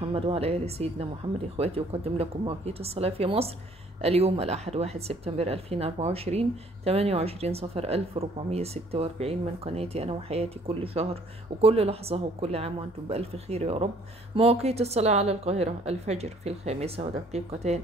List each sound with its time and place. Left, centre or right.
0.0 s speech: right